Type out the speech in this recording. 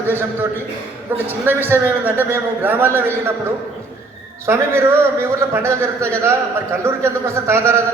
ఉద్దేశంతో ఇంకొక చిన్న విషయం ఏమిటంటే, మేము గ్రామాల్లో వెళ్ళినప్పుడు, స్వామి మీరు మీ ఊర్లో పండుగలు జరుగుతాయి కదా, మరి కల్లూరుకి ఎందుకు వస్తే తాతారాధన?